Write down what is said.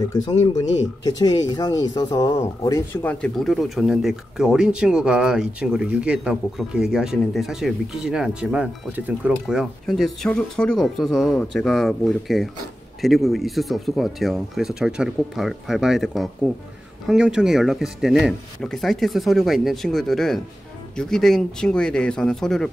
그 성인분이 개체에 이상이 있어서 어린 친구한테 무료로 줬는데 그 어린 친구가 이 친구를 유기했다고 그렇게 얘기하시는데 사실 믿기지는 않지만 어쨌든 그렇고요. 현재 서류가 없어서 제가 뭐 이렇게 데리고 있을 수 없을 것 같아요. 그래서 절차를 꼭 밟아야 될 것 같고, 환경청에 연락했을 때는 이렇게 사이테스 서류가 있는 친구들은 유기된 친구에 대해서는 서류를